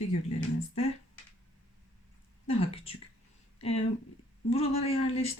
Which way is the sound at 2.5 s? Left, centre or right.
Centre.